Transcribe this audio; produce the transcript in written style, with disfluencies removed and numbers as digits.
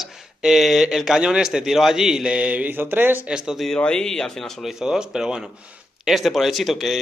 El cañón este tiró allí y le hizo 3, esto tiró ahí y al final solo hizo 2, pero bueno. Este por el hechizo que